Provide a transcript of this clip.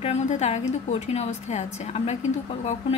মধ্যে তারা কিন্তু কঠিন অবস্থায় আছে। আমরা কিন্তু কখনো